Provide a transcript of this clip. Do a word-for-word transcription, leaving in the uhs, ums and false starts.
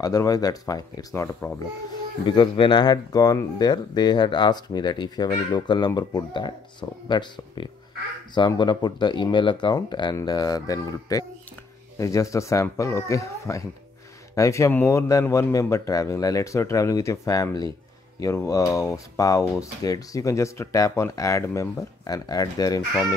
Otherwise that's fine, it's not a problem. Because when I had gone there, they had asked me that if you have any local number, put that. So that's okay. So I'm gonna put the email account and, uh, then we'll take. It's just a sample, okay, fine. Now if you have more than one member traveling, like let's say you're traveling with your family, your, uh, spouse, kids, you can just tap on add member and add their information.